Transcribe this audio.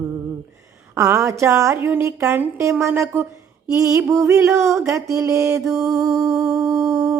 ఆచార్యుని కంటే మనకు ఈ భువిలో గతి లేదు.